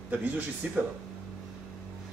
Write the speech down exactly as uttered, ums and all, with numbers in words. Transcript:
Da bi izašao iz cipela.